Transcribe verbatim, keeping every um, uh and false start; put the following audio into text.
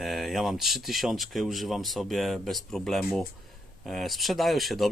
Ja mam trzy tysiące, używam sobie bez problemu. Sprzedają się dobrze.